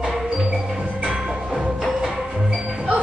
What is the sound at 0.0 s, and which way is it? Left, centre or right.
Music, centre.